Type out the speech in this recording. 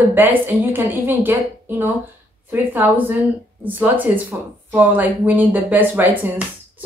The best, and you can even get, you know, 3,000 zlotys for like winning the best writings.